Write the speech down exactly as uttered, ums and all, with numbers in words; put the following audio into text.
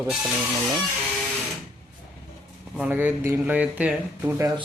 చూపిస్తాను మిమ్మల్ని. మనకి దీంట్లో అయితే టూ ట్యాప్స్.